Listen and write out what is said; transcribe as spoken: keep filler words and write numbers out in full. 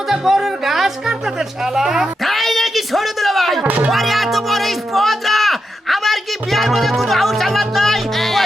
গরুর ঘাস কাটতেছে শালা। তাই নাকি ছোট দুলা ভাই? আরে এত বড় স্পদরা, আমার কি বিয়ার মধ্যে কোনো আউশ আল্লাহ নাই?